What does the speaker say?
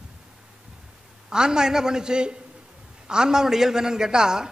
ஆன்மா என்ன பண்ணுச்சு? ஆன்மாவுடைய இயல்பு என்னன்னு கேட்டால்,